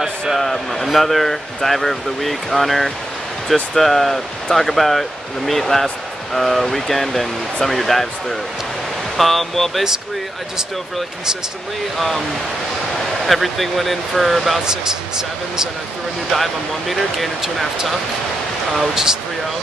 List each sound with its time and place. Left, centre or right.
0.4 s speech: centre
13.3 s speech: centre
14.7 s speech: centre
16.3 s speech: centre
18.7 s speech: centre